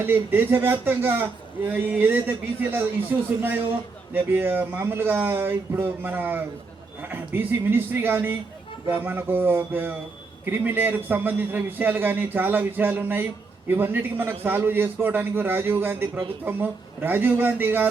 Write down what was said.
మళ్ళీ దేశవ్యాప్తంగా ఏదైతే బీసీల ఇష్యూస్ ఉన్నాయో, మామూలుగా ఇప్పుడు మన బీసీ మినిస్ట్రీ కానీ, మనకు క్రిమిలేయర్కు సంబంధించిన విషయాలు కానీ చాలా విషయాలు ఉన్నాయి. ఇవన్నిటికీ మనకు సాల్వ్ చేసుకోవడానికి రాజీవ్ గాంధీ ప్రభుత్వము, రాజీవ్ గాంధీ గారు.